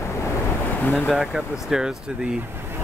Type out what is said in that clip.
And then back up the stairs to the